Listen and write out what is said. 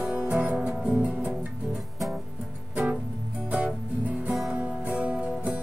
(no speech)